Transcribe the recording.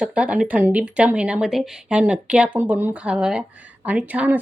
शकतात आणि थंडीच्या महिन्यामध्ये ह्या नक्की आपण बनवून खाव्या आणि छान.